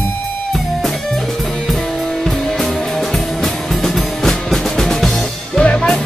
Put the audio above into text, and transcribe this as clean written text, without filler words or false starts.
有2蚊。